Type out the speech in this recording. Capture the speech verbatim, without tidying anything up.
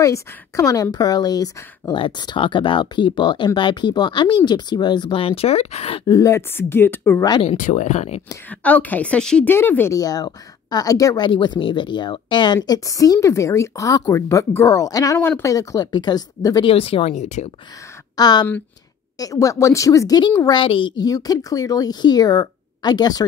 Come on in, Pearlies. Let's talk about people. And by people, I mean Gypsy Rose Blanchard. Let's get right into it, honey. Okay, so she did a video, uh, a Get Ready With Me video, and it seemed very awkward, but girl, and I don't want to play the clip because the video is here on YouTube. Um, it, when, when she was getting ready, you could clearly hear, I guess, her